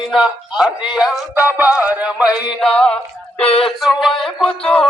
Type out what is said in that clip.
అది ఎంత భారమైనా యేసు వైపు.